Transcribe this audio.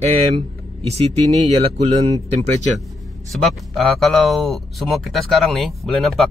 ECT ni ialah coolant temperature. Sebab kalau semua kita sekarang ni boleh nampak.